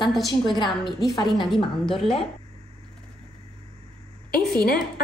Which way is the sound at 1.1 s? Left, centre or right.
Centre.